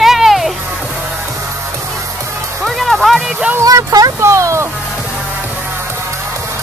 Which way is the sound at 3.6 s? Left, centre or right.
Right.